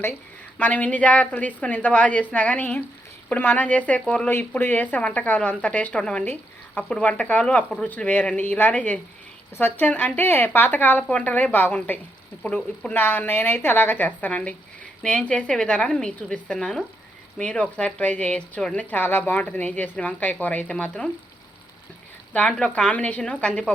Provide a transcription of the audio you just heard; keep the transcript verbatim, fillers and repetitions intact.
మనం ఇన్ని జాగ్రత్తలు తీసుకుని ఇంత బాగా చేసినా కానీ ఇప్పుడు మనం చేసే కూరలు, ఇప్పుడు చేసే వంటకాలు అంత టేస్ట్ ఉండవండి. అప్పుడు వంటకాలు, అప్పుడు రుచులు వేరండి. ఇలానే స్వచ్ఛ అంటే పాతకాలపు వంటలే బాగుంటాయి. ఇప్పుడు ఇప్పుడు నా నేనైతే అలాగా చేస్తానండి. నేను చేసే విధానాన్ని మీకు చూపిస్తున్నాను. మీరు ఒకసారి ట్రై చేసి చూడండి, చాలా బాగుంటుంది. నేను చేసిన వంకాయ కూర అయితే మాత్రం. దాంట్లో కాంబినేషను కందిపప్పు.